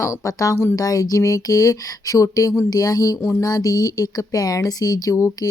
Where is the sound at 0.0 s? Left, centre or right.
Left.